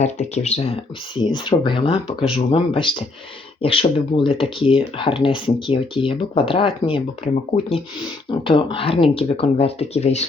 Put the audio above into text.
Конвертики вже усі зробила, покажу вам, бачите, якщо би були такі гарнесенькі, оті, або квадратні, або прямокутні, то гарненькі би конвертики вийшли.